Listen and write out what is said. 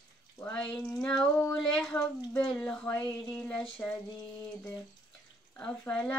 وإنه لحب الخير لشديد. أفلا.